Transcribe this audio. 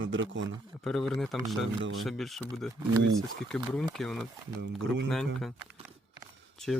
Дракона. Переверни там ще, Да, давай. ще більше буде. Дивіться, скільки бруньки, вона Да, брунька. крупненька. Чи